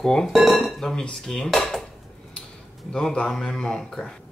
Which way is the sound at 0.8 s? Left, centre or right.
Centre.